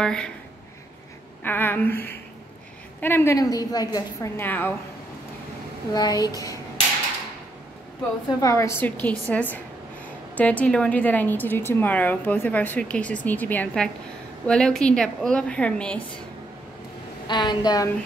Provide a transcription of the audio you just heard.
That I'm gonna leave like that for now. Like both of our suitcases, dirty laundry that I need to do tomorrow. Both of our suitcases need to be unpacked. Willow cleaned up all of her mess, and